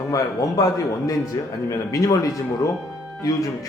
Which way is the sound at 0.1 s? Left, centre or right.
Left.